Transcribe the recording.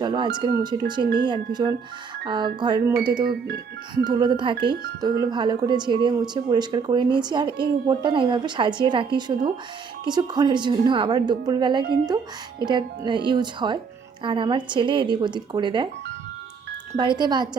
চলো আজকের মুছে টুছে নিই। আর ভীষণ ঘরের মধ্যে তো ধুলো তো থাকেই, তো ওগুলো ভালো করে ঝেড়ে মুছে পরিষ্কার করে নিয়েছি। আর এর উপরটা না এইভাবে সাজিয়ে রাখি শুধু কিছুক্ষণের জন্য, আবার দুপুরবেলা কিন্তু এটা ইউজ হয়। আর আমার ছেলে এদিক ওদিক করে দেয়। বাড়িতে বাচ্চা।